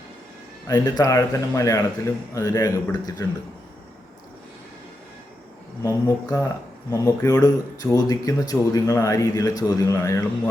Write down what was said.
അതിന്റെ താഴെ തന്നെ മലയാളത്തിലും അത് രേഖപ്പെടുത്തിയിട്ടുണ്ട്. മമ്മൂക്കയോട് ചോദിക്കുന്ന ചോദ്യങ്ങൾ ആ രീതിയിലുള്ള ചോദ്യങ്ങളാണ്. അതിനുള്ള.